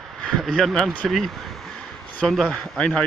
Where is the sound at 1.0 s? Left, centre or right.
Centre.